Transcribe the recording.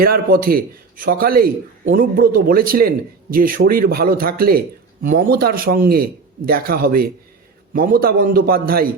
ফেরার পথে সকালেই অনুব্রত বলেছিলেন যে শরীর ভালো থাকলে মমতার সঙ্গে দেখা হবে। মমতা বন্দ্যোপাধ্যায়।